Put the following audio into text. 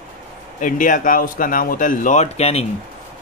India का, उसका नाम होता है लॉर्ड कैनिंग।